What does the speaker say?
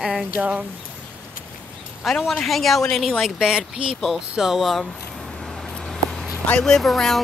And I don't want to hang out with any, like, bad people, so I live around.